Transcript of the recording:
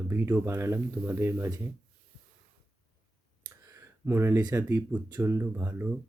Video বানালাম তোমাদের মাঝে। মোনালিসা দি প্রচণ্ড ভালো।